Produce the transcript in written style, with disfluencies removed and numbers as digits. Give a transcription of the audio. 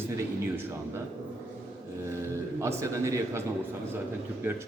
De iniyor şu anda. Asya'da nereye kazma vursanız zaten Türkler.